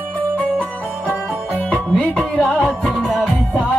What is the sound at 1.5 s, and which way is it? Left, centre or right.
Music, left.